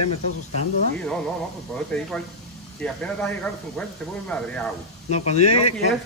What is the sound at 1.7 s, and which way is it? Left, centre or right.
Speech, centre.